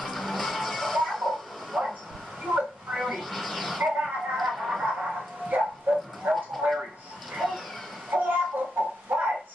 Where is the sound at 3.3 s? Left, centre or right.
Centre.